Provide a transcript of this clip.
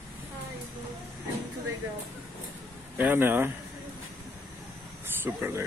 Ai, é muito legal. É, né? Super legal.